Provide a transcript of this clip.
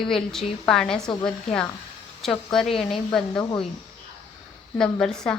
वेलची पाण्यासोबत घ्या, चक्कर येणे बंद होईल. नंबर 6.